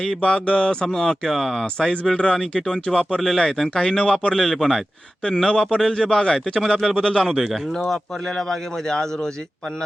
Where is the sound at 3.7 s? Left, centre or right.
Centre.